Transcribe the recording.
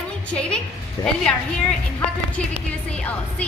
Jaywick, and we are here in Hot Rod Jaywick USA LLC.